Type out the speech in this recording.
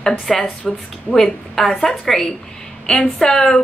obsessed with sunscreen. And so